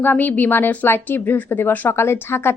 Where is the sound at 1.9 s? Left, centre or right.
Left.